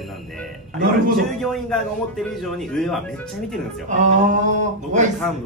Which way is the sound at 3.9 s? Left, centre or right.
Right.